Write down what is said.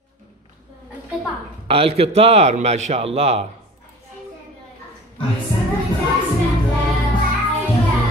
القطار. القطار، ما شاء الله.